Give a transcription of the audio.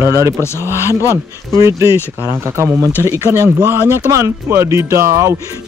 Berada di persawahan teman. Widih, sekarang kakak mau mencari ikan yang banyak teman. Wadidaw.